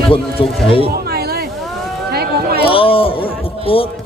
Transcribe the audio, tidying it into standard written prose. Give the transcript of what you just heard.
คนสงสัย ของใหม่เลย ใช้ของใหม่ อ๋อ โอ้โห